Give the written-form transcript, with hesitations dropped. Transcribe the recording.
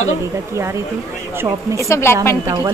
लगेगा कि यार ये तो शॉप में इसमें ब्लैक पैंट होगा।